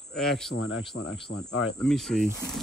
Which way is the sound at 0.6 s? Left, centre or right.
Left.